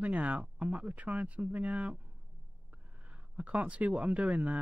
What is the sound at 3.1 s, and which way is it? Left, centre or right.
Speech, right.